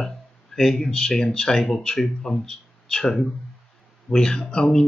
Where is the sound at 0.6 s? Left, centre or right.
Centre.